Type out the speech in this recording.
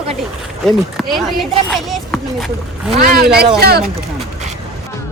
ఒకటి. ఏంది? ఇద్దరం పెళ్లి చేసుకుంటున్నాం ఇప్పుడు. నేను నీలాగా వాడదాం అనుకుంటున్నాను.